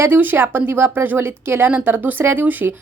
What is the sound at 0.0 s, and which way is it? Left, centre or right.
A woman's voice, right.